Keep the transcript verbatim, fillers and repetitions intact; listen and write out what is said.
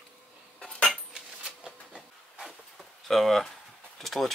So uh, just to let